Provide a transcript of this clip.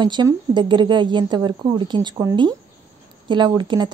కొంచెం దగ్గరగా అయ్యేంత వరకు ఉడికించుకోండి. ఇలా ఉడికిన